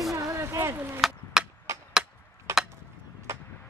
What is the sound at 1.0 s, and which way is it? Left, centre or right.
Chop, centre.